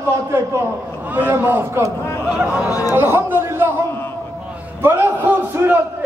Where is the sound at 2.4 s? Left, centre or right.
Centre.